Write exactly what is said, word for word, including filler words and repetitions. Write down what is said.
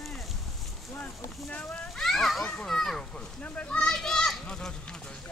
One, Okinawa. あ、これこれこれ。 Number three.